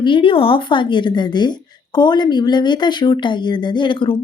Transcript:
Video of ஆகியிருந்தது. கோலம் இவ்வளவே தான் shoot ஆகியிருந்தது. எனக்கு ரொம்ப.